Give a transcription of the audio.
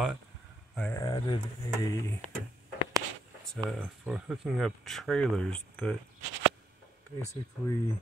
I added it's for hooking up trailers, but basically